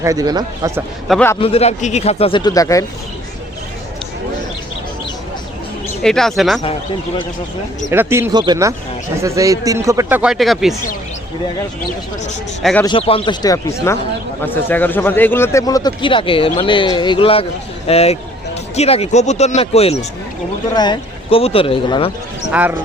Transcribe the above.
দেখাই দিবে না? আচ্ছা, তারপর আপনাদের আর কি কি খাঁচা আছে একটু দেখাইন। এটা আছে না? হ্যাঁ, তিন খোপের কাছে আছে। এটা তিন খোপের না? আচ্ছা, এই তিন খোপেরটা কয় টাকা পিস? এটা 1150 টাকা। 1150 টাকা পিস না? আচ্ছা, 1150। এগুলোতে মূলত কি রাখে, মানে এগুলা কি রাখে, কবুতর না কোয়েল? কবুতর রায়। কবুতর এগুলা না? আর